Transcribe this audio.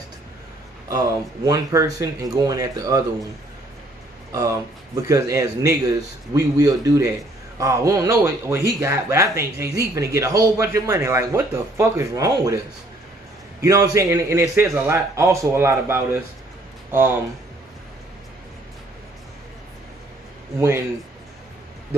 One person and going at the other one. Because as niggas, we will do that. Oh, we don't know what he got, but I think Jay-Z finna get a whole bunch of money. Like, what the fuck is wrong with us? You know what I'm saying? And it says a lot, also a lot about us. When the